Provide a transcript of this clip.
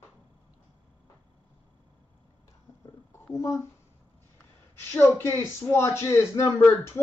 Tyler Kuma. Showcase swatches number